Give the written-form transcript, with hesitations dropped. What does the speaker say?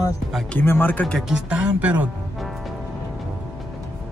Aquí me marca que aquí están, pero...